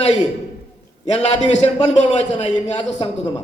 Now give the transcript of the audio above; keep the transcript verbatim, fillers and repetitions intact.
नाहीये, यांना अधिवेशन पण बोलवायचं नाहीये, मी आजच सांगतो तुम्हाला.